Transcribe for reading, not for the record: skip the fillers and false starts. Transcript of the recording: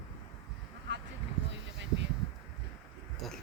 হাত যে ধুবো।